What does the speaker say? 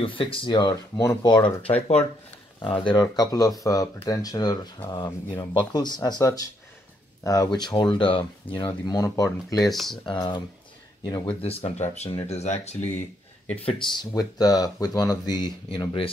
You fix your monopod or a tripod. There are a couple of pretensioner, you know, buckles as such, which hold, you know, the monopod in place, you know, with this contraption. It is actually, it fits with one of the, you know, braces.